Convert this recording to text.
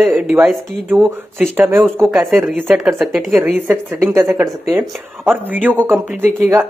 Device की जो system है उसको कैसे रीसेट कर सकते हैं, ठीक है, रीसेट सेटिंग कैसे कर सकते हैं। और वीडियो को कंप्लीट देखिएगा।